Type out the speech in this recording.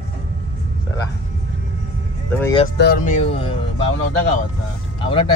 चला, तर मग यस तर मी बावना होता गावाचा आवरा.